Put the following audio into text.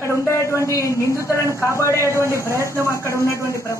అక్కడ ఉండేటువంటి నిందితులను కాపాడేటువంటి ప్రయత్నం అక్కడ ఉన్నటువంటి.